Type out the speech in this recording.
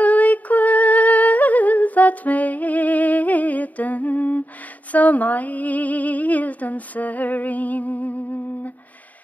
Equal that maiden so mild and serene.